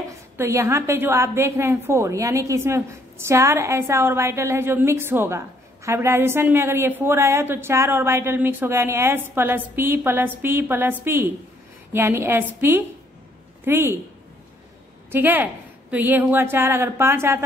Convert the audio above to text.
तो यहाँ पे जो आप देख रहे हैं 4, यानी कि इसमें 4 ऐसा ऑर्बिटल है जो मिक्स होगा। हाइब्रिडाइजेशन में अगर ये 4 आया तो 4 ऑर्बिटल मिक्स होगा, यानी s plus p plus p plus p, यानी sp3। ठीक है, तो ये हुआ 4। अगर 5 आता।